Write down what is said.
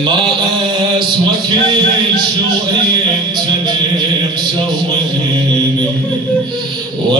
ما أسوى كل شو انت اللي مسويني.